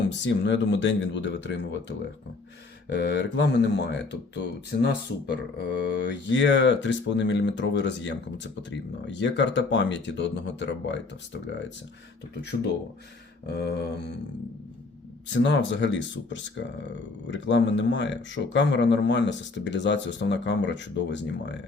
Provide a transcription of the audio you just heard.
7, ну, я думаю, день він буде витримувати легко. Реклами немає, тобто ціна супер. Є 3,5 мм роз'єм, кому це потрібно. Є карта пам'яті до 1 терабайта вставляється. Тобто чудово. Ціна взагалі суперська. Реклами немає. Що, камера нормальна, зі стабілізацією, основна камера чудово знімає.